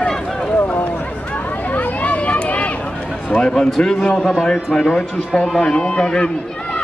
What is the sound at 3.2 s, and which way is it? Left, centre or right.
Speech, left.